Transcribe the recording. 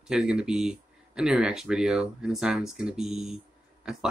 Today's going to be a new reaction video, and this time it's going to be a